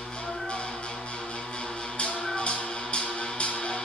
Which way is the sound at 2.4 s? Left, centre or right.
Left.